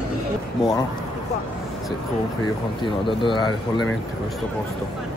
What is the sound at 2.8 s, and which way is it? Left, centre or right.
Speech, centre.